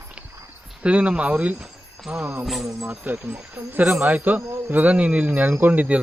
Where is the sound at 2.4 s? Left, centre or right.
Centre.